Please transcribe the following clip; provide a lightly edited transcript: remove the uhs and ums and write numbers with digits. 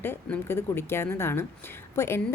നമുക്കിത് കുടിക്കാവുന്നതാണ്. അപ്പോൾ.